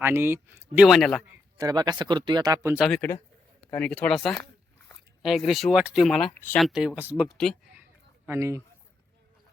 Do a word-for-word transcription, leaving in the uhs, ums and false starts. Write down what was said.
आणि दिवाण्याला. तर बघा कसं करतोय. आता आपण जाऊ इकडं, कारण की थोडासा ॲग्रेसिव्ह वाटतोय मला. शांत आहे कसं बघतोय आणि.